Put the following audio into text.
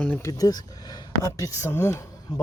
Не під диск, а під саму.